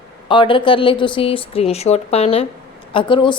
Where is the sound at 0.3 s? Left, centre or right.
Left.